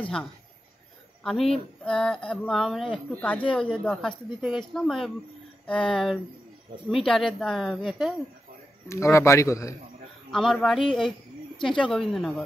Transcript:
ঝাঁ। আমি মানে একটু কাজে ওই যে দরখাস্ত দিতে গেছিলাম মিটারের এতে। আপনার বাড়ি কোথায়? আমার বাড়ি এই চেঁচা গোবিন্দনগর।